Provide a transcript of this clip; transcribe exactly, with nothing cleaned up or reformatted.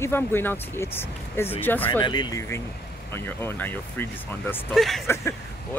If I'm going out to eat, it's So you're just for finally living on your own and your fridge is understocked.